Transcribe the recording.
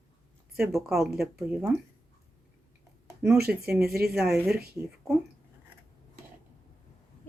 Це бокал для пива. Ножицями зрізаю верхівку.